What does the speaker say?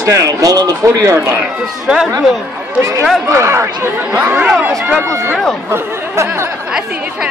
Down, ball on the 40-yard line. The struggle. The struggle. It's real. The struggle's real. I see you trying.